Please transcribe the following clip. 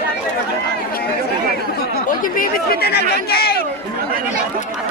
Huwag yung bibit-bitan ng gengeng!